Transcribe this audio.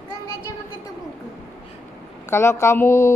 Bukan gajah makan terbuka. Kalau kamu.